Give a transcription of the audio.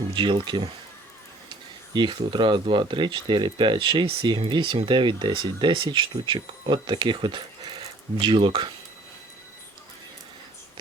Бджілки. Їх тут раз, два, три, чотири, п'ять, шість, сім, вісім, дев'ять, 10. 10 штучок от таких от бджілок.